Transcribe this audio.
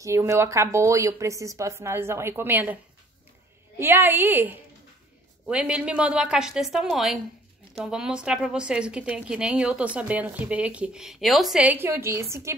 Que o meu acabou e eu preciso pra finalizar uma encomenda. E aí, o Emílio me mandou uma caixa desse tamanho. Então, vamos mostrar pra vocês o que tem aqui. Nem eu tô sabendo o que veio aqui. Eu sei que eu disse que